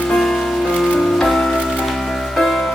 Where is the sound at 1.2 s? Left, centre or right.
Centre.